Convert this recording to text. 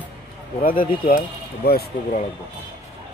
ঘোড়া দিয়ে দিতে হয়, বয়স্ক ঘোড়া লাগবে।